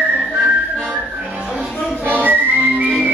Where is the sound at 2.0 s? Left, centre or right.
Right.